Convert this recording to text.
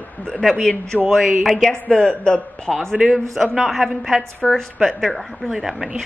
That we enjoy, I guess, the positives of not having pets first, but there aren't really that many.